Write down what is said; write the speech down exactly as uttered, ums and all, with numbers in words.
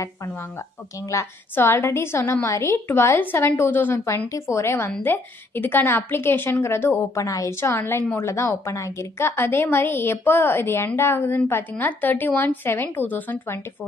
பண்ணுவாங்க, ஓகேங்களா? So already சொன்ன மாதிரி twelve seven two thousand twenty ஃபோரே வந்து இதுக்கான அப்ளிகேஷனுங்கிறது ஓப்பன் ஆயிடுச்சு. ஆன்லைன் மோடில் தான் ஓப்பன் ஆகியிருக்கு. அதே மாதிரி எப்போ இது எண்ட் ஆகுதுன்னு பார்த்தீங்கன்னா thirty one seven two thousand twenty four.